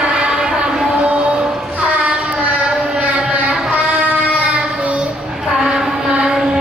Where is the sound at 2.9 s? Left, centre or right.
Right.